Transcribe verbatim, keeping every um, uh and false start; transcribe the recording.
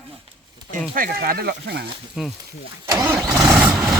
ไฟกับขาดได้หรอข้างหลัง อืม